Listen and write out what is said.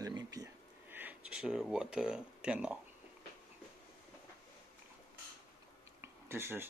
人民币。这是我的电脑，这是。